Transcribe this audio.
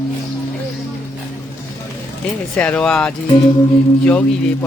ဆရာတော်ကဒီယောဂီတွေပေါ့။